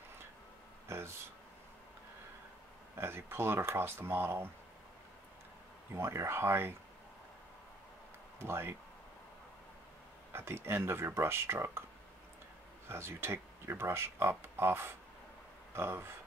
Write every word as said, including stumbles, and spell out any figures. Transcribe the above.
Is as you pull it across the model, you want your high light at the end of your brush stroke. So as you take your brush up off of